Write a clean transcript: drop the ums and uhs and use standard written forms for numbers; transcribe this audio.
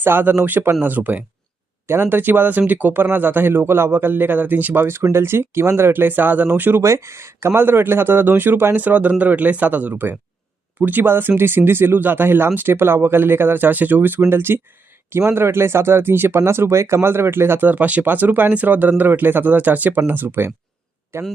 6950 रुपये. त्यानंतरची बाजार समिती कोपरना जात आहे. लोकल आवक आलेली 1322 क्विंटलची. किमान दर भेटले 6900 रुपये, कमाल दर भेटले 7200 रुपये आणि सर्वात दर भेटले 7000 रुपये. पुढची बाजार समिती सिंधी सेलू जात आहे. लांब स्टेपल आवक आलेली 1424 क्विंटलची. किमान दर भेटले 7350 रुपये, कमाल दर भेटले 7505 रुपये आणि सर्वात दर भेटले 7450 रुपये. त्यानंतर.